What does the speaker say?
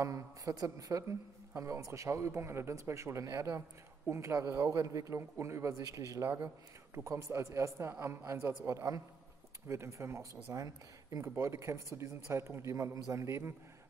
Am 14.04. haben wir unsere Schauübung an der Dünsberg-Schule in Erda. Unklare Rauchentwicklung, unübersichtliche Lage. Du kommst als Erster am Einsatzort an, wird im Film auch so sein. Im Gebäude kämpft zu diesem Zeitpunkt jemand um sein Leben.